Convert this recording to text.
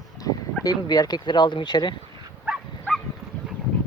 Dediğim gibi erkekleri aldım içeri.